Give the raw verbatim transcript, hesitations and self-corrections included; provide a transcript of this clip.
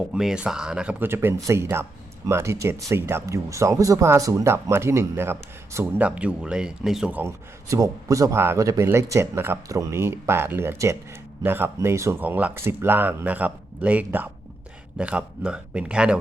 หก เมษายนนะครับก็จะเป็น สี่ ดับมาที่ เจ็ด สี่ ดับอยู่ สอง พฤษภาศูนย์ดับมาที่หนึ่งนะครับศูนย์ดับอยู่เลยในส่วนของ สิบหก พฤษภาก็จะเป็นเลขเจ็ดนะครับตรงนี้ แปด เหลือ เจ็ดนะครับในส่วนของหลัก สิบ ล่างนะครับเลขดับ นะครับนะเป็นแค่แนว